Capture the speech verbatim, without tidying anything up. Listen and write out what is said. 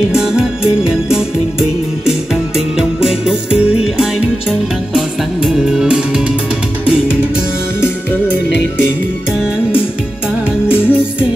Hát lên ngàn có thanh bình, tình tang tình đồng quê tốt tươi, ánh trăng đang tỏ sáng ngời. Tình tang ở này tình tang, ta ngước.